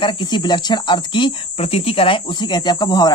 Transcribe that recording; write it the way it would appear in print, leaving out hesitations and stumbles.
किसी विलक्षण अर्थ की प्रतीति कराए उसे कहते हैं आपका मुहावरा।